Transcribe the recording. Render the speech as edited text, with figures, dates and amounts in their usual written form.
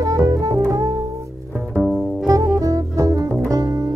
(no speech)